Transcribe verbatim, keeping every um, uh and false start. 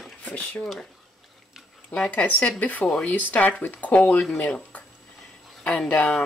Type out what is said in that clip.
For sure. Like I said before, you start with cold milk, and um,